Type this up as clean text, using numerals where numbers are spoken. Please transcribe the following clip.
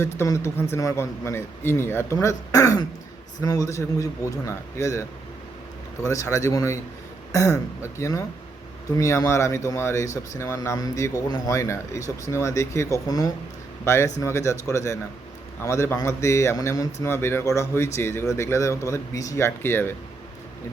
হচ্ছে তোমাদের তুফান সিনেমার মানে ই নিয়ে। আর তোমরা সিনেমা বলতে সেরকম কিছু বোঝো না, ঠিক আছে? তোমাদের সারা জীবন ওই কী যেন তুমি আমার আমি তোমার এইসব সিনেমার নাম দিয়ে কখনো হয় না। এইসব সিনেমা দেখে কখনো বাইরের সিনেমাকে জাজ করা যায় না। আমাদের বাংলাতে এমন এমন সিনেমা বের করা হয়েছে যেগুলো দেখলে তোমাদের বিচি আটকে যাবে।